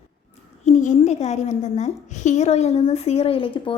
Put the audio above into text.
ഇനി എന്റെ കാര്യം എന്തെന്നാൽ ഹീറോയിൽ നിന്ന് സീറോയിലേക്ക്.